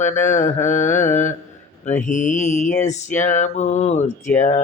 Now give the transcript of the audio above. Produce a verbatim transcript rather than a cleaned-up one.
మనః మహీయస్య మూర్త్యా.